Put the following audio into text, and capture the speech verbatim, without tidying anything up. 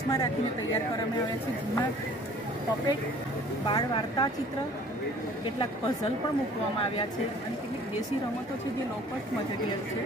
માં રાખીને તૈયાર કરવામાં આવ્યા છે, જેમાં પપેટ, બાળ વાર્તા ચિત્ર, કેટલાક પઝલ પણ મૂકવામાં આવ્યા છે અને કેટલીક દેશી રમતો છે જે low cost material છે.